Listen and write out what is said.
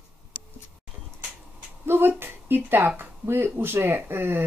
Ну вот и так, мы уже